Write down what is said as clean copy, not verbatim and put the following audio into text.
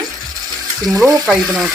Simula kayu.